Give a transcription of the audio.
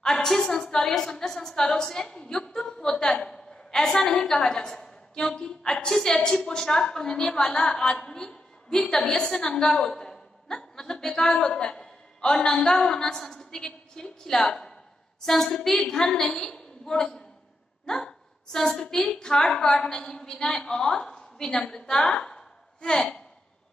अच्छे संस्कार या सुंदर संस्कारों से युक्त होता है, ऐसा नहीं कहा जा सकता, क्योंकि अच्छी से अच्छी पोशाक पहनने वाला आदमी भी तबीयत से नंगा होता है ना, मतलब बेकार होता है, और नंगा होना संस्कृति के खिलाफ है। संस्कृति धन नहीं गुण है ना, संस्कृति ठाट बाट नहीं, विनय और विनम्रता है।